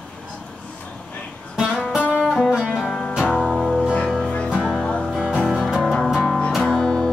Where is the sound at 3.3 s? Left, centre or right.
Centre.